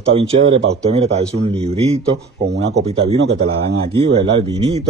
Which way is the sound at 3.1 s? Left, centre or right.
Right.